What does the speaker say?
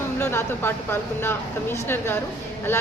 నాతో పాటు పాల్గొన్న కమిషనర్ గారు, అలాగే.